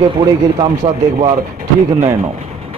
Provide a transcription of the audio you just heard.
ପୋଡ଼େଇକରି ତାମସା ଦେଖବାର ଠିକ୍ ନାଇଁନ।